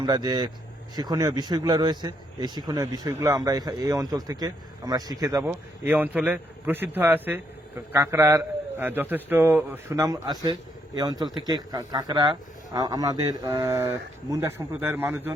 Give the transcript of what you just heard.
আমরা যে শিক্ষণীয় বিষয়গুলো রয়েছে, এই শিক্ষণীয় বিষয়গুলো আমরা এই অঞ্চল থেকে আমরা শিখে যাব। এই অঞ্চলে প্রসিদ্ধ আছে কাঁকড়ার যথেষ্ট সুনাম আছে। এই অঞ্চল থেকে কাঁকড়া আমাদের মুন্ডা সম্প্রদায়ের মানুষজন।